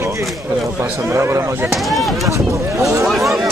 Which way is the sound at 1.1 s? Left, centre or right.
Right.